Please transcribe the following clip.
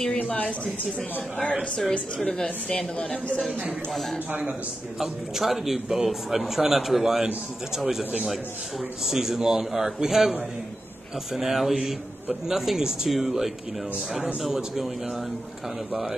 Serialized in season-long arcs, or is it sort of a standalone episode format? I'll try to do both. I'm trying not to rely on, that's always a thing, like season-long arc. We have a finale, but nothing is too, like, you know, I don't know what's going on kind of vibe.